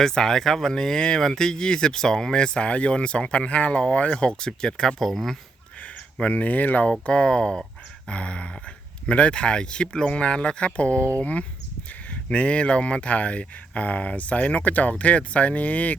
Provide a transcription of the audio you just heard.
สายครับวันนี้วันที่ 22 เมษายน 2567 ครับผม วันนี้เราก็ ไม่ได้ถ่ายคลิปลงนานแล้วครับผม นี้เรามาถ่าย ไซส์นกกระจอกเทศไซส์นี้